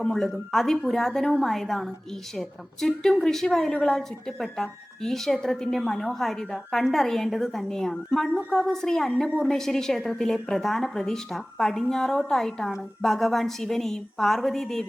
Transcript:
ഉള്ളതും അതിപുരാതനവുമായതാണ് ഈ ക്ഷേത്രം. ചുറ്റും കൃഷിവയലുകളാൽ ചുറ്റപ്പെട്ട ഈ ക്ഷേത്രത്തിന്റെ മനോഹാരിത കണ്ടറിയേണ്ടത് തന്നെയാണ്. മണ്ണുക്കാവ് ശ്രീ അന്നപൂർണേശ്വരി ക്ഷേത്രത്തിലെ പ്രധാന പ്രതിഷ്ഠ പടിഞ്ഞാറോട്ടായിട്ടാണ് ഭഗവാൻ ശിവനെയും പാർവതി.